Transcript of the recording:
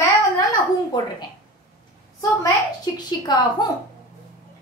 வந்தனால நான் ஹூம் போட்டிருக்கேன். So my சிக்ஷிகா whom.